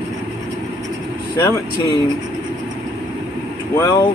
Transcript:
17, 12.